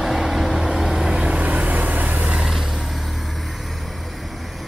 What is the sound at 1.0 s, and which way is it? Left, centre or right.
Vehicle, right.